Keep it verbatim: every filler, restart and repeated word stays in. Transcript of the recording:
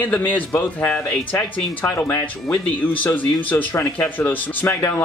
And The Miz both have a tag team title match with the Usos. The Usos trying to capture those SmackDown